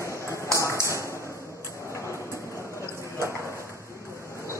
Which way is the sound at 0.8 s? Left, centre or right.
Right.